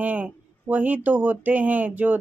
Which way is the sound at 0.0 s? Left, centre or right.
Right.